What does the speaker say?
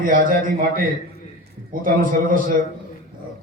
આઝાદી માટે પોતાનું સર્વસ્વ.